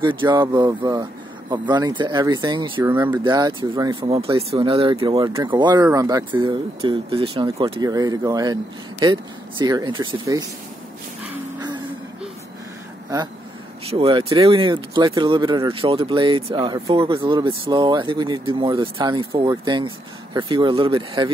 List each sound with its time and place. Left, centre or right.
0.0 s speech: right
2.9 s speech: centre
4.1 s speech: right
13.8 s speech: right